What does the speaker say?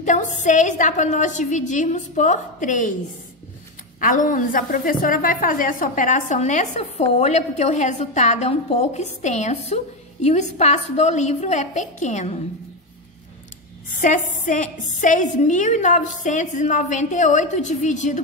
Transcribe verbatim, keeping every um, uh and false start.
Então, seis dá para nós dividirmos por três. Alunos, a professora vai fazer essa operação nessa folha, porque o resultado é um pouco extenso e o espaço do livro é pequeno. seis mil novecentos e noventa e oito dividido